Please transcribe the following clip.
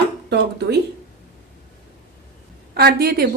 টক দই, আর দিয়ে দেব।